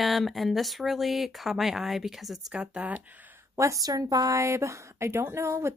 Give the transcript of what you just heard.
And this really caught my eye because it's got that Western vibe. I don't know what